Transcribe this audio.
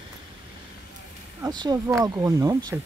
אז שיבוא האגרונום של